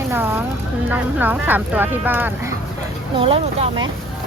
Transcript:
น้องน้องน้องสามตัวที่บ้าน หนูแล้วหนูจะเอาไหม?